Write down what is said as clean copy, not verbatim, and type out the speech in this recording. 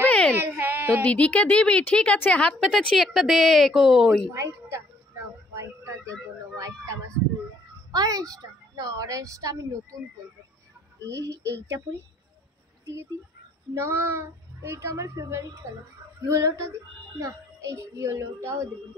হ্যাঁ। তো দিদিকে দিবি, ঠিক আছে, হাত পেতেছি, একটা দে। কই? হোয়াইটটা না, হোয়াইটটা দেবো না, হোয়াইটটা আমার স্কুলে। অরেঞ্জটা না, অরেঞ্জটা আমি নতুন পরবো। এইটা পরে দিয়ে দিই। না, এইটা আমার ফেভারিট কালার। ইয়েলোটা দিই না, এই ইয়েলোটাও দেবো।